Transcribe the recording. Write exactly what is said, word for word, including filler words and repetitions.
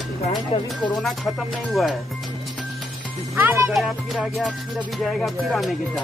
कहें कि अभी कोरोना खत्म नहीं हुआ है, पिछली बार गया फिर आ गया, फिर अभी जाएगा, फिर आने के।